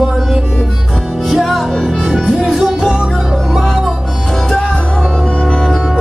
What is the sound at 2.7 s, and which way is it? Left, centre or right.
Music, centre.